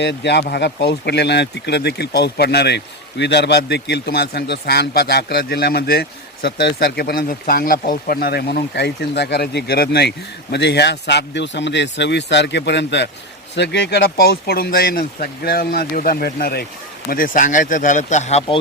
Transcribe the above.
ज्या भागात पाऊस पडलेला नाही तिकडे देखील पाऊस पडणार आहे. विदर्भात देखील तुम्हाला सांगतो 6 आणि 5 11 जिल्ह्यामध्ये 27 तारखेपर्यंत चांगला पाऊस पडणार आहे, म्हणून काही चिंता करायची गरज नाही. म्हणजे ह्या 7 दिवसामध्ये 26 तारखेपर्यंत सगळीकडे पाऊस पडून जाईल आणि सगळ्यांना जीवदान भेटणार आहे. म्हणजे सांगायचं झालं तर हा पाऊस.